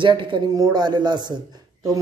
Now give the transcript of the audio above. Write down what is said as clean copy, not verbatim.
ज्या ठिकाणी मोड आलेला असेल तो.